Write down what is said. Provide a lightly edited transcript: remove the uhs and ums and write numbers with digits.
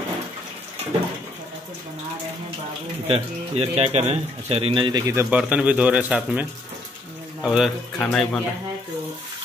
फटाफट बना रहे हैं बाबू। इधर क्या कर रहे हैं? अच्छा रीना जी देखिए इधर बर्तन भी धो रहे हैं साथ में, और उधर खाना भी बन रहा है। तो।